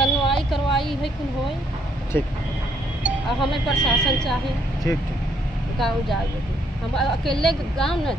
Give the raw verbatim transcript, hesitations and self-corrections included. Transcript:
सुनवाई करवाई है कुल होए। ठीक। और हमें प्रशासन चाहे। ठीक ठीक। गाँव जाए हम अकेले गाँव न।